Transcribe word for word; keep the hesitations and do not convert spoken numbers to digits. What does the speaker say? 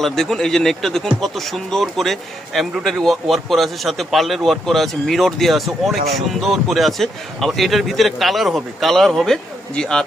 দেখুন, এই যে নেকটা দেখুন, কত সুন্দর করে এমব্রয়ডারি ওয়ার্ক করা আছে, সাথে পার্লের ওয়ার্ক করা আছে, মিরর দিয়ে আছে, অনেক সুন্দর করে আছে। আবার এটার ভিতরে কালার হবে, কালার হবে জি। আর।